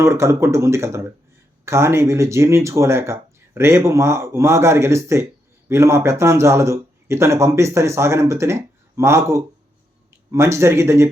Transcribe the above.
కూడా కలుపుకుంటూ ముందుకెళ్తున్నాడు. కానీ వీళ్ళు జీర్ణించుకోలేక రేపు మా ఉమాగారు గెలిస్తే వీళ్ళు మా పెత్తనం చాలదు, ఇతన్ని పంపిస్తని సాగనంపితేనే మాకు మంచి జరిగిద్దని చెప్పి.